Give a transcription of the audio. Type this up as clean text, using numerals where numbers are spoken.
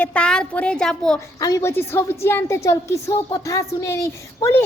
তারপরে যাব। আমি বলছি সবজি আনতে চল, কিসব কথা শুনে নি। বলি।